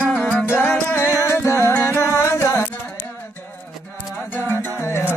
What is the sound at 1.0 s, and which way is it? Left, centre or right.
Music, left.